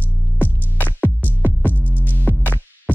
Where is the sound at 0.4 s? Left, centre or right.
Left.